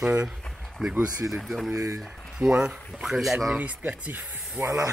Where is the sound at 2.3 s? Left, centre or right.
Centre.